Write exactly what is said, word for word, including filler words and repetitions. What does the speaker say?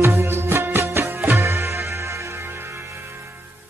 (no speech)